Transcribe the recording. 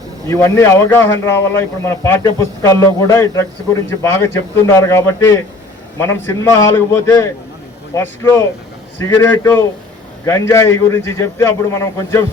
ఇవన్నీ అవగాహన రావాలా. ఇప్పుడు మన పాఠ్య పుస్తకాల్లో కూడా ఈ డ్రగ్స్ గురించి బాగా చెప్తున్నారు కాబట్టి మనం సినిమా హాల్కి పోతే ఫస్ట్లో సిగరెటు, గంజాయి గురించి చెప్తే అప్పుడు మనం కొంచెం.